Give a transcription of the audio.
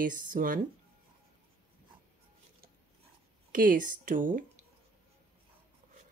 Case 1, case 2.